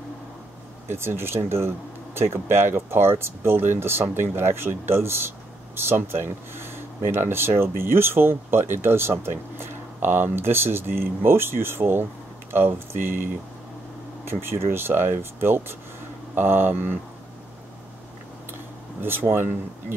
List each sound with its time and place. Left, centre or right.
0.8 s speech: right
14.2 s speech: right
18.9 s speech: right